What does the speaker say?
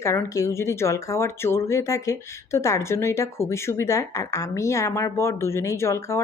কারণ কেউ যদি জল খাওয়ার চোর হয়ে থাকে তো তার জন্য এটা খুবই সুবিধার। আর আমি আর আমার বর দুজনেই জল খাওয়ার।